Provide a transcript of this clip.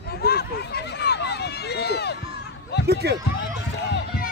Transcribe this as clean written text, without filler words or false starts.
Lücke!